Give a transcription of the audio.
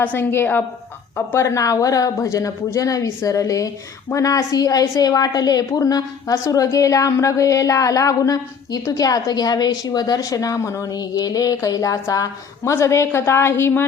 संगे अपर्णावर भजन पूजन विसरले. मनासी ऐसे वाटले पूर्ण, असुर गेला मृगयेला लागून. इतुक्यात घ्यावे शिवदर्शन, म्हणून गेले कैलासा. मज देखता ही.